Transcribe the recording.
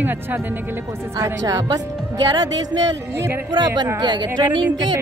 अच्छा देने के लिए कोशिश करेंगे। अच्छा, बस 11 डेज में ये पूरा बन के आ गया। ट्रेनिंग के।